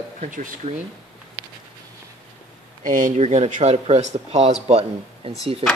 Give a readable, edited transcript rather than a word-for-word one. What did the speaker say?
Printer screen, and you're going to try to press the pause button and see if it